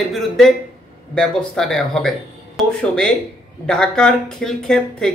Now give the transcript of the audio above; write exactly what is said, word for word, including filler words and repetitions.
বিরুদ্ধে ব্যবস্থা নেওয়া হবে। মৌসুমে ঢাকার খিলক্ষেত থেকে।